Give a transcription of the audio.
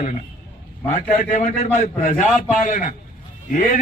మాట్లాడితే ఏమంటాడు? మాది ప్రజాపాలన. ఏది?